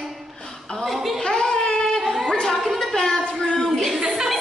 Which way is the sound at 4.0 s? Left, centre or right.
Centre.